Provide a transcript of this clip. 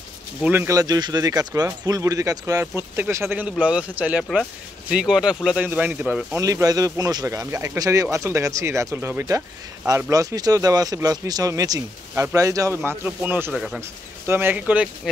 Golden colour জরি সুতা দিয়ে কাজ করা, ফুল বডিতে কাজ করা। আর প্রত্যেকটার সাথে কিন্তু ব্লাউজ আছে, চাইলে আপনারা 3 কোয়ার্টার ফুলাতা কিন্তু বানিয়ে নিতে পারবেন। অনলি প্রাইস হবে 1500 টাকা। আমি একটা শাড়ি আঁচল দেখাচ্ছি, এই আঁচলটা হবে এটা। আর ব্লাউজ পিসটাও দেওয়া আছে, ব্লাউজ পিসটা হবে ম্যাচিং। আর প্রাইসটা হবে মাত্র 1500 টাকা ফ্রেন্ডস। তো আমি এক এক করে।